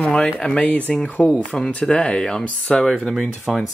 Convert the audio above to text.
My amazing haul from today. I'm so over the moon to find